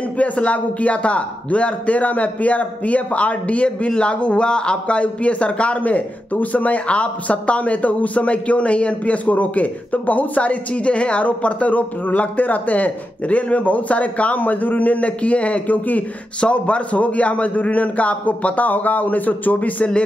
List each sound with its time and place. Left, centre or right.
0.2 s a man's voice: left